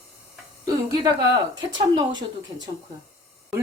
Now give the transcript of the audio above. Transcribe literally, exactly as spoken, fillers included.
또 여기다가 케첩 넣으셔도 괜찮고요.